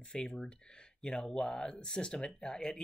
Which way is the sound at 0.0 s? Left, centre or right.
Centre.